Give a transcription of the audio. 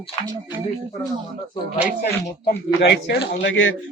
ఇదే టిప్పర్ అన్నమాట. So right side మొత్తం, ఈ రైట్ సైడ్ అలాగే.